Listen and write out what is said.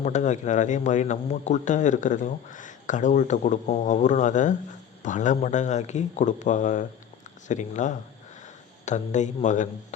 மடங்காக்கினார். அதே மாதிரி நம்மக்குள்ட்ட இருக்கிறதையும் கடவுள்கிட்ட கொடுப்போம், அவரும் அதை பல மடங்காக்கி கொடுப்பார். சரிங்களா? தந்தை மகன்.